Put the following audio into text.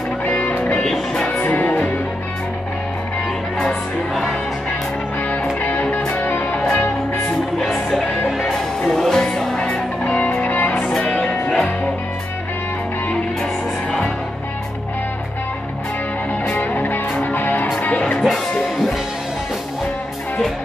Und ich hab so wohl ihn ausgemacht. Zu derselben Uhrzeit, am selben Treffpunkt wie letztes Mal. Doch das Geplänkel der